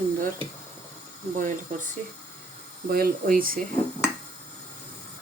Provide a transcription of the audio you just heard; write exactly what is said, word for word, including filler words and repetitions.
সুন্দর বয়েল করছি, বয়েল হইছে।